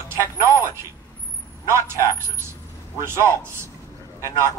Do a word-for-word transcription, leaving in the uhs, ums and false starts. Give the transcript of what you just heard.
Technology, not taxes. Results, and not